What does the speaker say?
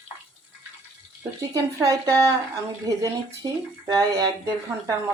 তো চিকেন ফ্রাইটা আমি ভেজে নিচ্ছি প্রায় 1-1.5 ঘন্টার মতো।